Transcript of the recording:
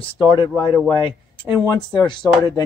Started right away. And once they're started, then